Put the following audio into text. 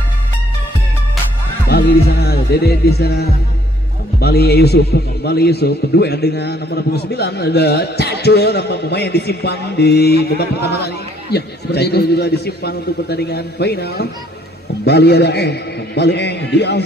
Kembali di sana Dede di sana. Kembali Yusuf, kembali Yusuf berdua dengan nomor 9 ada Cacul, nama pemain yang disimpan di babak pertama tadi. Ya, seperti itu. Cacul juga disimpan untuk pertandingan final. Kembali ada Eng, kembali Eng, dia.